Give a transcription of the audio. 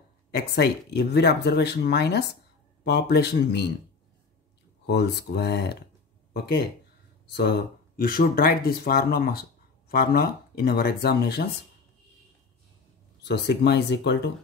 xi, every observation minus population mean whole square. Okay, so you should write this formula in our examinations. So sigma is equal to